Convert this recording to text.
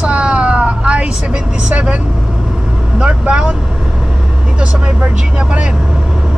Sa I-77 northbound dito sa may Virginia pa rin.